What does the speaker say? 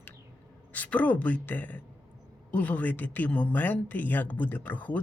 Спробуйте уловити ті моменти, як буде проходити.